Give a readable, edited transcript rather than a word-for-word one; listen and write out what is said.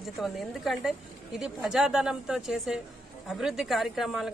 ఉంది. ఎందుకంటే ఇది ప్రజాధనంతో చేసే అభివృద్ధి కార్యక్రమాలు.